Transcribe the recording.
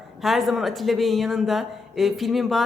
Her zaman Atilla Bey'in yanında. Filmin bazı